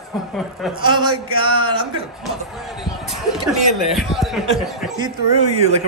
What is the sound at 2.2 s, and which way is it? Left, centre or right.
Speech, centre.